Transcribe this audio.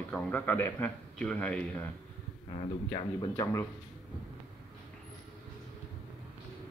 Còn rất là đẹp ha, chưa hề đụng chạm gì bên trong luôn.